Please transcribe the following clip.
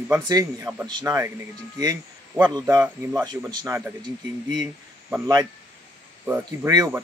Banse ngi hap ban shna ïa kane ka jingkieng, wat lada ngim lah shuh ban shna da ka jingkieng dieng ban lait ki briew bad.